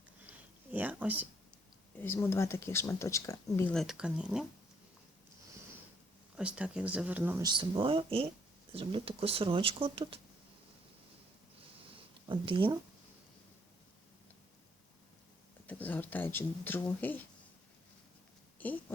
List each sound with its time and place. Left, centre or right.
0.3 s a sound: centre
2.0 s speech: centre
6.3 s speech: centre; by 10.2 s right
12.3 s speech: right
15.6 s speech: centre
18.6 s a sound: centre